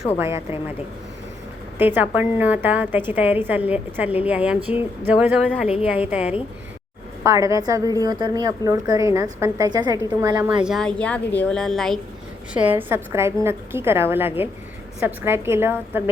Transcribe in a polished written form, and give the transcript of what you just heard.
शोभायात्रेमध्ये. तेच आपण आता त्याची तयारी चाललेली आहे आमची, जवळजवळ झालेली आहे तयारी. पाडव्याचा व्हिडिओ तर मी अपलोड करेनच, पण त्याच्यासाठी तुम्हाला माझ्या या व्हिडिओला like, share, subscribe नक्की करावं लागेल. सबस्क्राईब केलं तर.